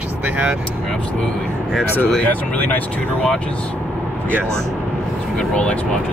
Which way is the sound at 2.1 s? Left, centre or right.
Left.